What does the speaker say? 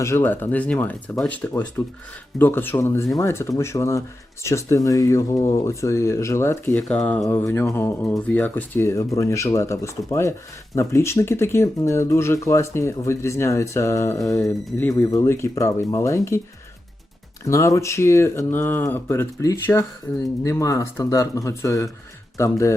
Жилета не знімається. Бачите, ось тут доказ, що вона не знімається, тому що вона з частиною його оцієї жилетки, яка в нього в якості бронежилета виступає. Наплічники такі дуже класні, відрізняються: лівий великий, правий маленький. Наручі на передпліччях, нема стандартного цього, там, де